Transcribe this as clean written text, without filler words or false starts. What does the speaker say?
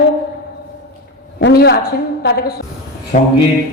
উনিও আছেন, তাদেরকে। সঙ্গীত।